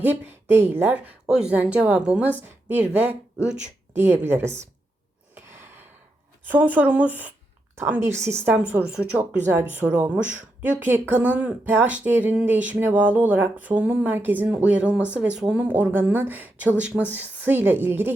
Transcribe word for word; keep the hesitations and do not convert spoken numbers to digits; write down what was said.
Değiller. O yüzden cevabımız bir ve üç diyebiliriz. Son sorumuz tam bir sistem sorusu. Çok güzel bir soru olmuş. Diyor ki kanın pH değerinin değişimine bağlı olarak solunum merkezinin uyarılması ve solunum organının çalışmasıyla ilgili.